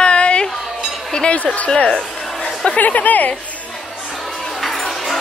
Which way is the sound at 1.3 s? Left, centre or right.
Left.